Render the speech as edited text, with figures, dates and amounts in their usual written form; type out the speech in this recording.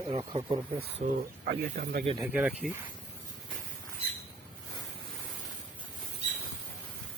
রক্ষা করবে। সো আগে এটা আমরা ঢেকে রাখি।